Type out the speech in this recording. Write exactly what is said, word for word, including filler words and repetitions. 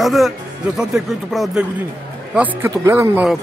За това те, които правят две години. Аз като гледам.